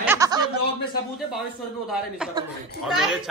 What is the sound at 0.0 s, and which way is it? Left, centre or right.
Chuckle, centre.